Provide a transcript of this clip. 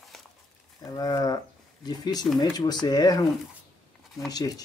Ela dificilmente você erra um enxertia.